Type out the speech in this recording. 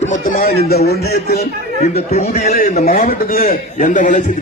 மொத்தமாக இந்த ஒன்றியத்தில், இந்த தொகுதியிலே, இந்த மாவட்டத்திலே எந்த வளர்ச்சி.